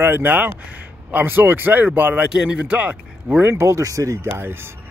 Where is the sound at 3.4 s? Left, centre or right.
Right.